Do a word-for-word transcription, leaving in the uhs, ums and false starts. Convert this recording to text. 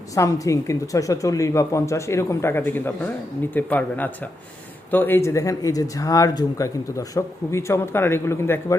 Something কিন্তু ছয়শো চল্লিশ বা পঞ্চাশ এরকম টাকাতে কিন্তু আপনারা নিতে পারবেন। আচ্ছা, তো এই যে দেখেন, এই যে ঝাড় ঝুমকা কিন্তু দর্শক খুবই চমৎকার। আর এগুলো কিন্তু একেবারে।